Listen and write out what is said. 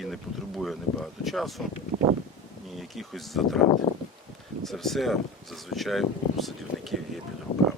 Не потребує небагато часу, ні якихось затрат. Це все зазвичай у садівників є під руками.